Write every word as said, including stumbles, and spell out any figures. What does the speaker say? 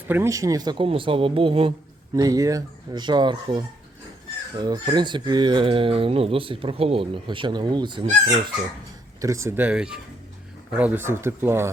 В приміщенні в такому, слава Богу, не є жарко. Е, В принципі, е, ну, досить прохолодно, хоча на вулиці, ну, просто тридцять дев'ять градусів тепла.